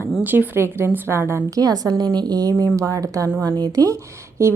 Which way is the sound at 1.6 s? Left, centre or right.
Right.